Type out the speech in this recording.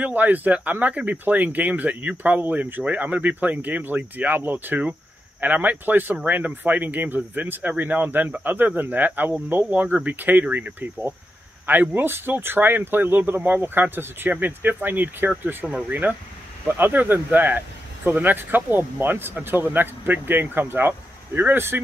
Realize that I'm not going to be playing games that you probably enjoy. I'm going to be playing games like Diablo 2, and I might play some random fighting games with Vince every now and then, but other than that, I will no longer be catering to people. I will still try and play a little bit of Marvel Contest of Champions if I need characters from Arena, but other than that, for the next couple of months until the next big game comes out, you're going to see